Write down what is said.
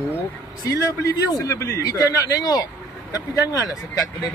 Sila beli Viu. Sila beli, betul. Kita Nak tengok. Tapi janganlah sekat kebebasan.